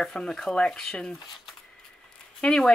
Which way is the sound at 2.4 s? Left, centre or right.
Centre.